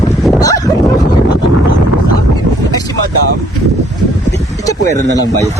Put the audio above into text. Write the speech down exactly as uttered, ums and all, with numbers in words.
Ay, si Madam. Itsapuera na lang ba yun?